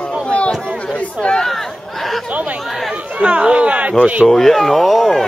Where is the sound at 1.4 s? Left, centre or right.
Centre.